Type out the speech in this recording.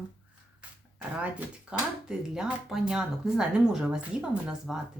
Радять карти для панянок. Не знаю, не можу я вас дівами назвати.